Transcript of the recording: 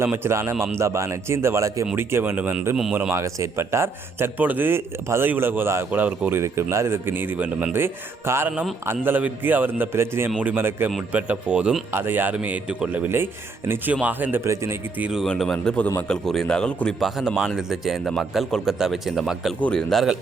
முதலமைச்சரான மம்தா பானர்ஜி இந்த வழக்கை முடிக்க வேண்டும் என்று மும்முரமாக செயற்பட்டார். தற்பொழுது பதவி விலகுவதாக கூட அவர் கூறியிருக்கிறார். இதற்கு நீதி வேண்டும் என்று. காரணம், அந்தளவிற்கு அவர் இந்த பிரச்சனையை மூடிமறைக்க முற்பட்ட போதும் அதை யாருமே ஏற்றுக்கொள்ளவில்லை. நிச்சயமாக இந்த பிரச்சனைக்கு தீர்வு வேண்டும் என்று பொதுமக்கள் கூறியிருந்தார்கள். குறிப்பாக அந்த மாநிலத்தைச் சேர்ந்த மக்கள், கொல்கத்தாவைச் சேர்ந்த மக்கள் கூறியிருந்தார்கள்.